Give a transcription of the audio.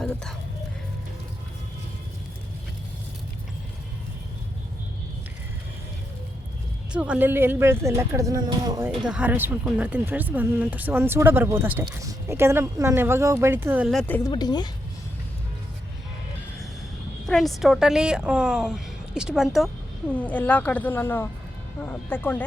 ಆಗುತ್ತೆ. ಸೊ ಅಲ್ಲೆಲ್ಲಿ ಎಲ್ಲಿ ಬೆಳೀತದೆ ಎಲ್ಲ ಕಡೆದು ನಾನು ಇದು ಹಾರ್ವೆಸ್ಟ್ ಮಾಡ್ಕೊಂಡು ಬರ್ತೀನಿ ಫ್ರೆಂಡ್ಸ್. ಬಂದು ನಾನು ತೋರಿಸಿ ಒಂದು ಸೂಡ ಬರ್ಬೋದು ಅಷ್ಟೇ, ಯಾಕೆಂದರೆ ನಾನು ಯಾವಾಗ ಯಾವಾಗ ಬೆಳೀತದೆಲ್ಲ ತೆಗೆದುಬಿಟ್ಟಿನಿ ಫ್ರೆಂಡ್ಸ್. ಟೋಟಲಿ ಇಷ್ಟು ಬಂತು. ಎಲ್ಲ ಕಡೆದು ನಾನು ತಗೊಂಡೆ.